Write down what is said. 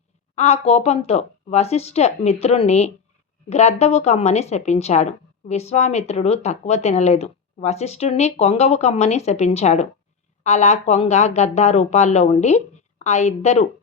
ఆ కోపంతో వశిష్ఠ మిత్రుణ్ణి గ్రద్దవు కమ్మని శపించాడు. విశ్వామిత్రుడు తక్కువ తినలేదు. వశిష్ఠుణ్ణి కొంగవు కమ్మని శపించాడు. అలా కొంగ గద్ద రూపాల్లో ఉండి ఆ ఇద్దరు.